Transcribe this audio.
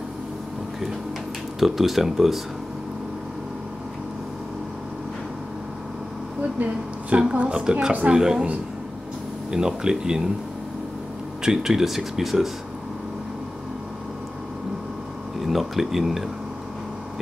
Okay, so two samples. Put the samples, so after cut right, inoculate in 3 to 6 pieces. Inoculate in.